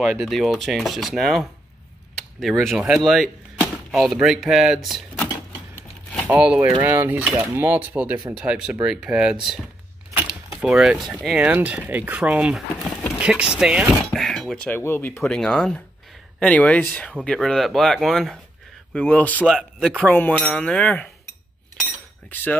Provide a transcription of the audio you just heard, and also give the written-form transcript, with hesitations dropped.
I did the oil change just now. The original headlight, all the brake pads, all the way around. He's got multiple different types of brake pads for it, and a chrome kickstand, which I will be putting on. Anyways, we'll get rid of that black one. We will slap the chrome one on there, like so.